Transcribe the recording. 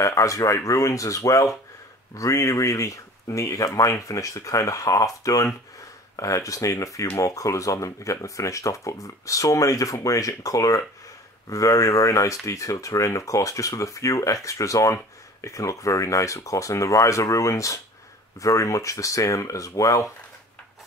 Azurite Ruins as well. Really, really need to get mine finished. They're kind of half done. Just needing a few more colours on them to get them finished off. But so many different ways you can colour it. Very, very nice detailed terrain, of course, just with a few extras on, it can look very nice, of course. And the Rhiza Ruins, very much the same as well.